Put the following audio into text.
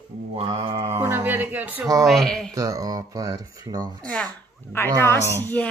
Wow. Hun har virkelig gjort sig umage. Hold da op, hvor er det flot. Ja. Ej, der er også.